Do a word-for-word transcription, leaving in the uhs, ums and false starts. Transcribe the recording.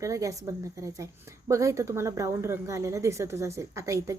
आपल्याला गॅस बंद करायचा आहे. बघा, इथं तुम्हाला ब्राऊन रंग आलेला दिसतच असेल. आता इथं.